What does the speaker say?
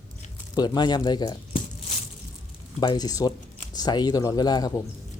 เปิดมายามใดก็ ใบสิสดใสตลอดเวลาครับผม